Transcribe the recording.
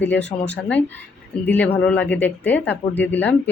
দিলে সমস্যা নাই, দিলে ভালো লাগে দেখতে। তারপর দিয়ে দিলাম।